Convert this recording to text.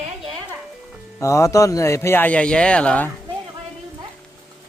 แย่ๆอ่ะ อ๋อ ต้นไอ้พญาแย่ๆเหรอ เลขอะไรลืมแล้ว